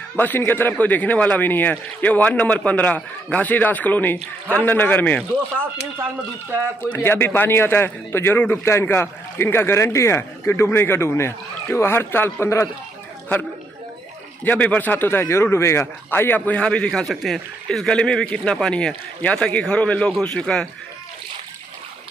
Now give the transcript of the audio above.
बस इनके तरफ कोई देखने वाला भी नहीं है। ये ward number 15 Ghasidas colony Chandan Nagar में है। 2 साल 3 साल में डूबता है कोई। जब भी पानी आता है तो जरूर डूबता है। इनका गारंटी है कि डूबने का डूबने है, क्योंकि हर साल 15 हर जब भी बरसात होता है जरूर डूबेगा। आइए आपको यहाँ भी दिखा सकते हैं, इस गली में भी कितना पानी है, यहाँ तक कि घरों में लोग घुस चुका है।